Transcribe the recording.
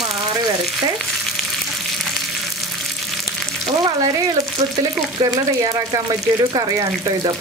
മാറി വരട്ടെ. അപ്പോൾ വളരെ എളുപ്പത്തിൽ കുക്കറിൽ തയ്യാറാക്കാൻ പറ്റിയൊരു കറിയാണ് കേട്ടോ ഇത്.